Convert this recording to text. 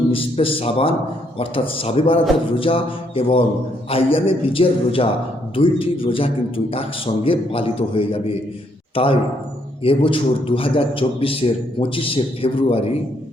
নিসফে শাবান অর্থাৎ শাবে বারাতের রোজা এবং আইয়ামে বীজের রোজা, দুইটি রোজা কিন্তু একসঙ্গে পালিত হয়ে যাবে। তাই এবছর 2024-এর 25শে ফেব্রুয়ারি।